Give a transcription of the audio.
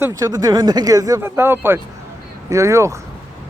Çıktı dibinden geziyor, ben ne yapayım? Yok yok.